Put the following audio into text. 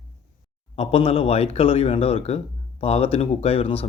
അപ്പം നല്ല വൈറ്റ് കളറിൽ വേണ്ടവർക്ക് പാകത്തിന് കുക്കായി വരുന്ന.